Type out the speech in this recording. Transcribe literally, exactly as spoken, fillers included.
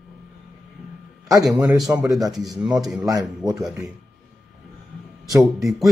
A ga-enwere somebody that is not in line with what we are doing. So the.